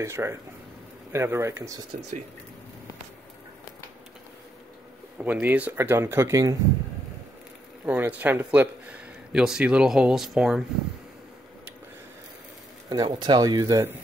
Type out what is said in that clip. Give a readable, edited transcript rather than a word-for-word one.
Taste right and have the right consistency. When these are done cooking, or when it's time to flip, you'll see little holes form, and that will tell you that